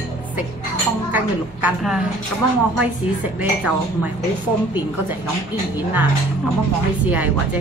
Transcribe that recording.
食康根嘅六斤。咁樣我開始食咧就唔係好方便，嗰陣響醫院啊。咁樣我開始係或者。